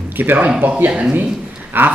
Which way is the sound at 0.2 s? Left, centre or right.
Right.